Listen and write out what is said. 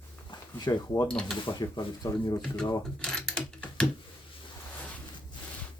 Dzisiaj chłodno, zupa się prawie wcale nie rozgrzała.